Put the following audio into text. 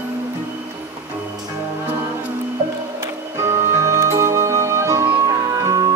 (no speech)